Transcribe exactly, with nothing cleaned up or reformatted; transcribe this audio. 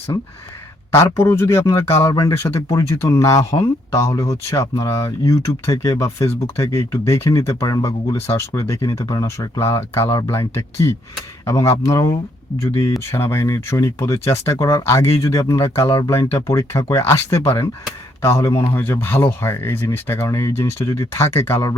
তারপরেও যদি আপনারা কালার ব্লাইন্ডের সাথে পরিচিত না হন, তাহলে হচ্ছে আপনারা ইউটিউব থেকে বা ফেসবুক থেকে একটু দেখে নিতে পারেন বা গুগলে সার্চ করে দেখে নিতে পারেন আসলে কালার ব্লাইন্ডটা কী। এবং আপনারাও যদি সেনাবাহিনীর সৈনিক পদে চেষ্টা করার আগেই যদি আপনারা কালার ব্লাইন্ডটা পরীক্ষা করে আসতে পারেন, তাহলে মনে হয় যে ভালো হয় এই জিনিসটা। কারণ এই জিনিসটা যদি থাকে কালার।